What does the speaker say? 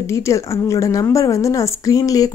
Detail அவங்களோட number வந்து நான் ஸ்க்ரீன்லேயே.